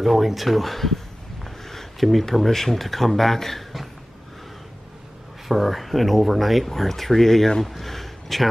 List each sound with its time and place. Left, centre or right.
0.0 s speech: centre
5.5 s speech: centre